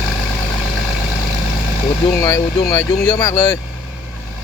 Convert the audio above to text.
อุดยุงหน่อยอุดยุงหน่อยยุงเยอะมากเลย